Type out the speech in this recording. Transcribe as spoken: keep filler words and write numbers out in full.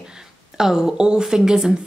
Oh, all fingers and